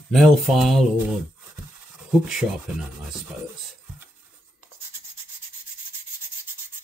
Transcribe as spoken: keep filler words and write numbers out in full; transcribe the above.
Nail file or hook sharpener, I suppose.